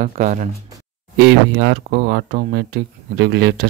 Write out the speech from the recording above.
कारण। AVR को automatic regulator.